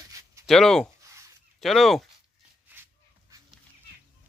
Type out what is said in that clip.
चलो चलो।